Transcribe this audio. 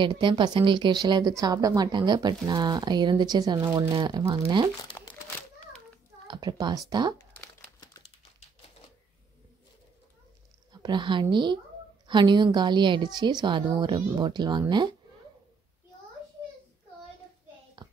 எடுத்தேன். பசங்களுக்கு யூஸ்வலாக இது சாப்பிட மாட்டாங்க, பட் நான் இருந்துச்சு சொன்ன ஒன்று வாங்கினேன். அப்புறம் பாஸ்தா, அப்புறம் ஹனியும் காலி ஆகிடுச்சி. ஸோ அதுவும் ஒரு பாட்டில் வாங்கினேன்.